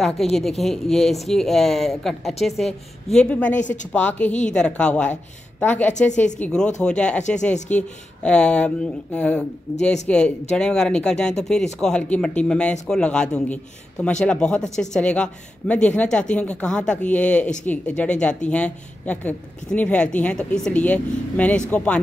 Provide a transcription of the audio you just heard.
ताकि ये देखें, ये इसकी अच्छे से, ये भी मैंने इसे छुपा के ही इधर रखा हुआ है ताकि अच्छे से इसकी ग्रोथ हो जाए, अच्छे से इसकी जो इसके जड़ें वगैरह निकल जाएं, तो फिर इसको हल्की मिट्टी में मैं इसको लगा दूंगी तो माशाल्लाह बहुत अच्छे से चलेगा। मैं देखना चाहती हूँ कि कहाँ तक ये इसकी जड़ें जाती हैं या कितनी फैलती हैं, तो इसलिए मैंने इसको पानी।